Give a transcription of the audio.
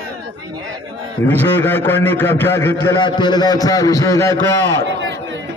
विजय गायकवाडनी कब्जा घेतलेला तेलगावचा विजय गायकवाड.